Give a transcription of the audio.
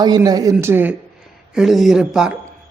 ஆயின என்று எழுதியிருப்பார்.